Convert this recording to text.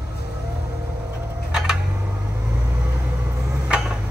(no speech)